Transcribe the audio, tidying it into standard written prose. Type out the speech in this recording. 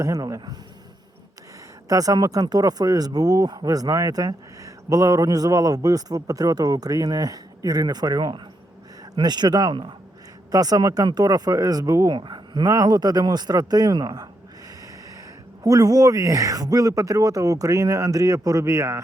Загинули. Та сама контора ФСБУ, ви знаєте, була організувала вбивство патріота України Ірини Фаріон. Нещодавно та сама контора ФСБУ нагло та демонстративно у Львові вбили патріота України Андрія Парубія.